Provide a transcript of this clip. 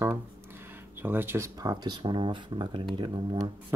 On. So let's just pop this one off. I'm not going to need it no more.